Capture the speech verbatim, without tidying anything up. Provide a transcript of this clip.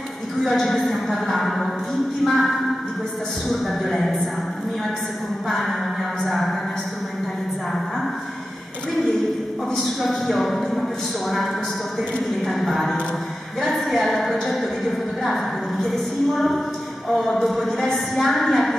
Di cui oggi noi stiamo parlando, vittima di questa assurda violenza. Il mio ex compagno mi ha usata, mi ha strumentalizzata e quindi ho vissuto anch'io in prima persona questo terribile calvario. Grazie al progetto videofotografico di Michele Simolo ho dopo diversi anni acquisito